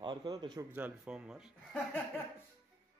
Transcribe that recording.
Arkada da çok güzel bir fon var.